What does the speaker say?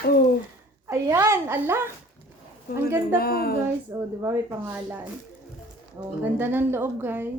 Oh. Ayan, ala. Ang ganda po, guys. Oh, di ba may pangalan? Oh, ganda ng loob, guys.